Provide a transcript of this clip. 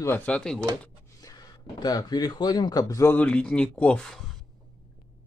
2020 год. Так, переходим к обзору литников.